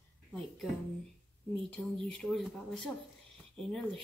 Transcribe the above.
Like, me telling you stories about myself and other.